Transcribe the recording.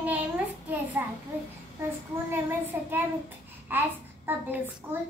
My name is K. Satvik. My school name is Academic as Public School.